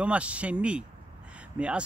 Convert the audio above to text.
היום השני מאז.